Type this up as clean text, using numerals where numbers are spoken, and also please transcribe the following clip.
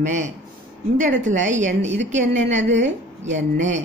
இந்த இடத்துல என், இதுக்கு என்ன என்னது? என்.